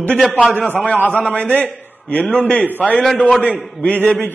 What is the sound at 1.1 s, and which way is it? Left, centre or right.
A man's voice, left.